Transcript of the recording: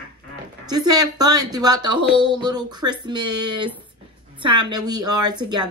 Just have fun throughout the whole little Christmas time that we are together.